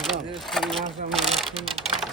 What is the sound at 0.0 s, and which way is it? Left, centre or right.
Sewing machine, centre.